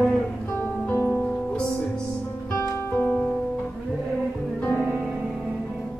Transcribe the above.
Vocês.